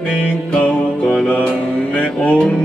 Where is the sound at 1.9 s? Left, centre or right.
Left.